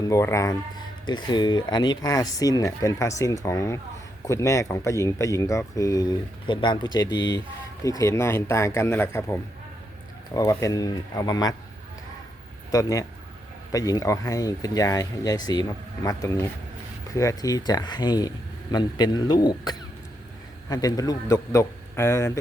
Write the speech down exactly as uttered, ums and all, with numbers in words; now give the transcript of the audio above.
โบราณก็คืออันนี้ผ้าสิ้นเนี่ยเป็นผ้าสิ้นของคุณแม่ของป้าหญิงป้าหญิงก็คือเพื่อนบ้านผู้ใจดีที่เห็นหน้าเห็นตากันนั่นแหละครับผม เขาบอกว่าเป็นเอามามัด ต้นเนี้ย ป้าหญิงเอาให้คุณยายให้ยายศรีมามัดตรงนี้ เพื่อที่จะให้มันเป็นลูก ให้เป็นลูกดกๆเออ